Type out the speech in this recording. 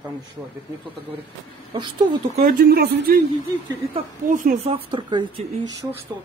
Там еще обед. Мне кто-то говорит, а что вы только один раз в день едите и так поздно завтракаете, и еще что-то.